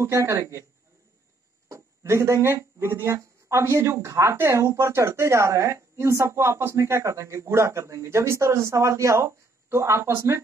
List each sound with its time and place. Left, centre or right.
0.0 s speech: right
1.7 s speech: right